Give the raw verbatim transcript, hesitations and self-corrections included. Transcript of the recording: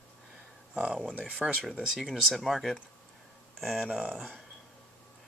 Uh, when they first read this, you can just hit market and uh,